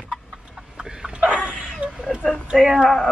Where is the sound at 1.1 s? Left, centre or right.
Right.